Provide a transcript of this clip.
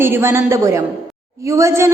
തിരുവനന്തപുരം. യുവജന.